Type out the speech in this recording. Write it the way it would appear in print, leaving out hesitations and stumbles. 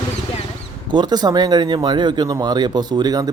കുറച്ച് സമയം കഴിഞ്ഞ് മഴയൊക്കെ ഒന്ന് മാറിയപ്പോൾ സൂര്യകാന്തി.